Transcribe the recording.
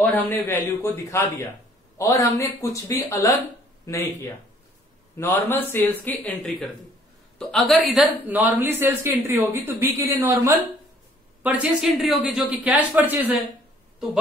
और हमने वैल्यू को दिखा दिया और हमने कुछ भी अलग नहीं किया, नॉर्मल सेल्स की एंट्री कर दी। तो अगर इधर नॉर्मली सेल्स की एंट्री होगी तो बी के लिए नॉर्मल परचेज की एंट्री होगी जो कि कैश परचेज है। तो।